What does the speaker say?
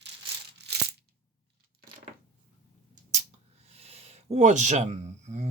Отже,